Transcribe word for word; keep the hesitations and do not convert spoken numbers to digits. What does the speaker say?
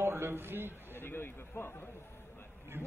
Le prix du